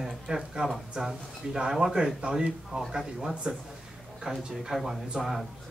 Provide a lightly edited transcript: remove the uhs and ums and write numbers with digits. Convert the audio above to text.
App 佮网站。未来我阁会投入吼，家己我做开一个开源的专案。